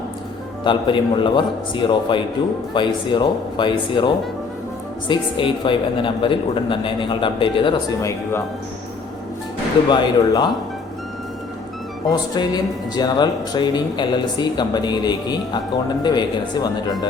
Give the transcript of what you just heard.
താല്പര്യമുള്ളവർ 0525050685 എന്ന നമ്പറിൽ ഉടൻ തന്നെ നിങ്ങളുടെ അപ്ഡേറ്റ് ചെയ്ത റെസ്യൂം അയക്കുക. ദുബായിലുള്ള Australian general trading LLC കമ്പനിയിലേക്ക് അക്കൗണ്ടന്റ് വേക്കൻസി വന്നിട്ടുണ്ട്.